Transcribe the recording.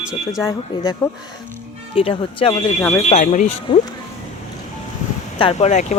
তো যাই হোক, এই দেখো এটা হচ্ছে আমাদের গ্রামের প্রাইমারি স্কুল। তারপর একেবারে।